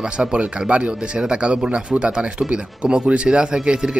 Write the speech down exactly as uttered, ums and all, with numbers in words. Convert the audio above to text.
Pasar por el calvario de ser atacado por una fruta tan estúpida. Como curiosidad, hay que decir que